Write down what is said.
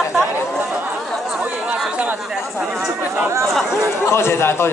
多謝晒，多謝。